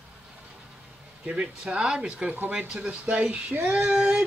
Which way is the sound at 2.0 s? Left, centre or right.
Right.